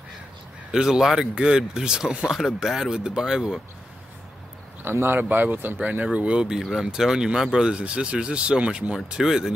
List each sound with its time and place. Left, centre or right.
0.7 s speech: centre
4.8 s speech: right
5.8 s speech: right
8.9 s speech: centre